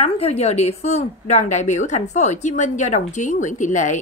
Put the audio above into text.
Theo giờ địa phương, đoàn đại biểu Thành phố Hồ Chí Minh do đồng chí Nguyễn Thị Lệ,